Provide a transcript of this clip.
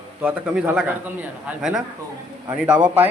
तो आता कमी झाला का? कमी झाला. है ना? हो. आणि डावा पाय?